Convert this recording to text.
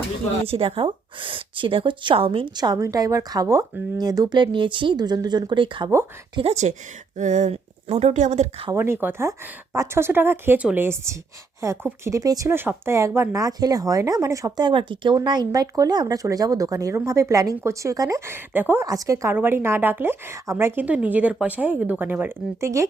কী নিয়েছি দেখাও। দেখো চাউমিনটা এবার খাবো। দু প্লেট নিয়েছি, দুজন দুজন করেই খাবো, ঠিক আছে। মোটামুটি আমাদের খাওয়া নিয়ে কথা, 500-600 টাকা খেয়ে চলে এসেছি। হ্যাঁ, খুব খিদে পেয়েছিলো। সপ্তাহে একবার না খেলে হয় না, মানে সপ্তাহে একবার কি কেউ না ইনভাইট করলে আমরা চলে যাবো দোকানে, এরমভাবে প্ল্যানিং করছি ওখানে। দেখো আজকে কারো বাড়ি না ডাকলে আমরা কিন্তু নিজেদের পয়সায় দোকানে বাড়িতে গিয়ে।